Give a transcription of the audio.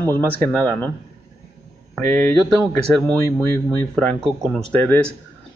Más que nada, ¿no? Yo tengo que ser muy, muy, muy franco con ustedes.